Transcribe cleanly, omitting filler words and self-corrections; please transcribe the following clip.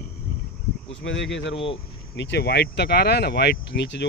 उसमें देखिए सर वो नीचे वाइट तक आ रहा है ना, वाइट नीचे जो।